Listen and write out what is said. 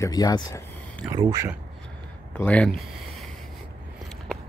В'яз, груша, клен.